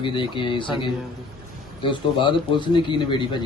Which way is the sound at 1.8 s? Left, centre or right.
Centre.